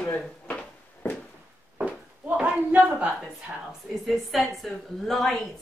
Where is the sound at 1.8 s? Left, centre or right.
Centre.